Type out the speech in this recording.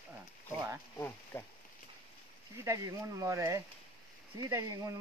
Ko. Ka. Si daji ngun more. Si daji ngun.